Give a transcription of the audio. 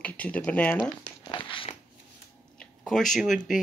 To the banana. Of course, you would be